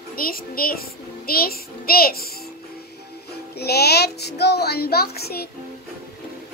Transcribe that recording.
This, this, this, this. Let's go unbox it.